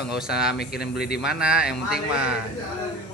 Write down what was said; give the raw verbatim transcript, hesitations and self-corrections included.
Nggak usah mikirin beli di mana, yang penting mah.